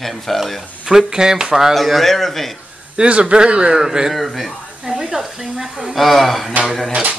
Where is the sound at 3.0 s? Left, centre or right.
Right.